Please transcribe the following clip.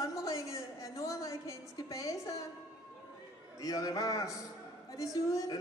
Omringet af nordamerikanske baser. Y además, Og desuden.